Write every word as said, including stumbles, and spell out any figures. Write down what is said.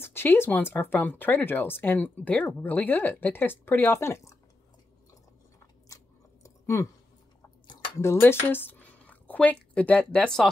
Cheese ones are from Trader Joe's, and they're really good. They taste pretty authentic. Mm. Delicious, quick. That, that sauce.